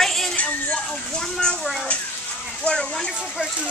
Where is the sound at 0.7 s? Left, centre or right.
Centre.